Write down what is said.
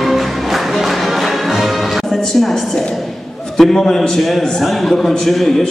13. W tym momencie, zanim dokończymy, jeszcze